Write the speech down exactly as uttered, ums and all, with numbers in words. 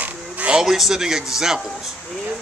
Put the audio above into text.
Are we setting examples?